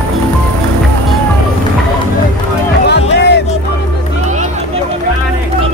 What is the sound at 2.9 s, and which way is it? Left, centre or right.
Music, left.